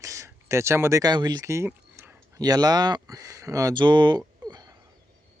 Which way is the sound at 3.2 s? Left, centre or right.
Right.